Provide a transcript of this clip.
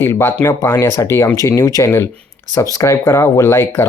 बातम्या पाहण्यासाठी आमचे news channel subscribe करा व लाईक करा.